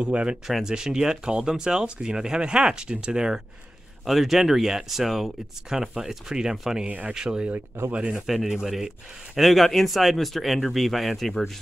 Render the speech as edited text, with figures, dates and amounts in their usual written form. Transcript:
Who haven't transitioned yet called themselves, because, you know, they haven't hatched into their other gender yet. So it's kind of fun. It's pretty damn funny, actually. Like, I hope I didn't offend anybody. And then we got Inside Mr. Enderby by Anthony Burgess.